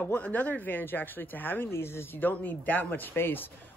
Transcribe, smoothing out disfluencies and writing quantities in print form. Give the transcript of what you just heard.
Another advantage actually to having these is you don't need that much space.